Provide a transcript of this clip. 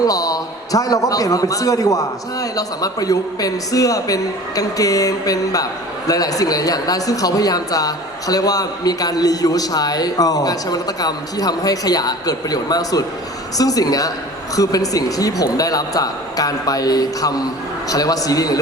รอ ใช่เราก็เปลี่ยนมาเป็นเสื้อดีกว่า ใช่เราสามารถประยุกต์เป็นเสื้อเป็นกางเกงเป็นแบบหลาย ๆ สิ่งหลายอย่างได้ ซึ่งเขาพยายามจะเขาเรียกว่ามีการ reuse ใช้ อ๋อ มีการใช้นวัตกรรมที่ทำให้ขยะเกิดประโยชน์มากสุด ซึ่งสิ่งเนี้ยคือเป็นสิ่งที่ผมได้รับจากการไปทำเขาเรียกว่าซีรีส์ในเรื่อง